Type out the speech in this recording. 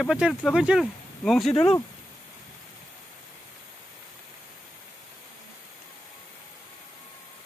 Apa Cil, bangun Cil, ngungsi dulu.